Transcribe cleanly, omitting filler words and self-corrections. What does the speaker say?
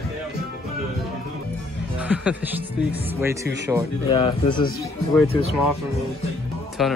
The sleeve's way too short. Yeah, this is way too small for me. Turn.